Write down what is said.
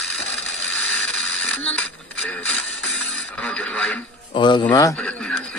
اهو يا جماعة.